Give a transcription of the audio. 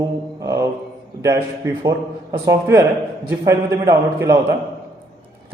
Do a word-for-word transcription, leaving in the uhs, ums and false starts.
Dash P four हा software आहे, zip फाईलमध्ये मी डाउनलोड केला होता.